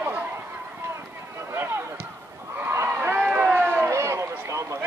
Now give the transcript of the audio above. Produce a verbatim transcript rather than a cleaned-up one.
I don't understand.